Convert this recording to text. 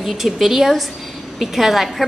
YouTube videos because I